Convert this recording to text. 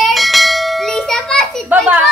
Please. Bye-bye.